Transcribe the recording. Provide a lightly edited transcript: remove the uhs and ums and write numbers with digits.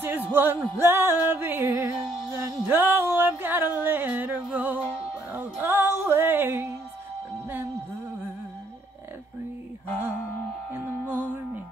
Is what love is. I know I've got to let her go, but I'll always remember every hug in the morning.